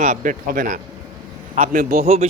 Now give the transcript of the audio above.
Update হবে না। আপনি বহু।